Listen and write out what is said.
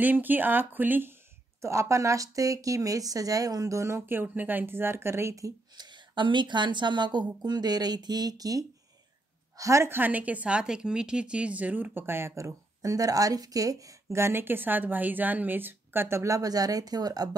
सलीम की आंख खुली तो आपा नाश्ते की मेज़ सजाए उन दोनों के उठने का इंतज़ार कर रही थी। अम्मी खानसामा को हुक्म दे रही थी कि हर खाने के साथ एक मीठी चीज़ ज़रूर पकाया करो। अंदर आरिफ के गाने के साथ भाईजान मेज़ का तबला बजा रहे थे और अब्बा।